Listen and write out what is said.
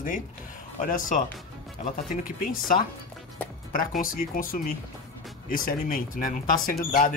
Dentro. Olha só, ela tá tendo que pensar para conseguir consumir esse alimento, né? Não tá sendo dado.